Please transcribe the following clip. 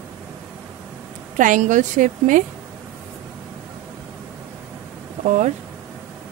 Triangle shape में और।